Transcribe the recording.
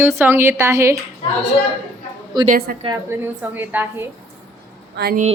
New song येत आहे. उद्या सकाळ आपलं न्यू सॉन्ग येत आहे आणि.